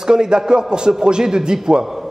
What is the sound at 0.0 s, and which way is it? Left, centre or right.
A man's voice, right.